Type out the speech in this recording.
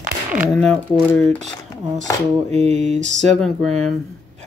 And I ordered also a 7 gram.